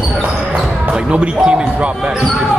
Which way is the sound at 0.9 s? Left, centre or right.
Centre.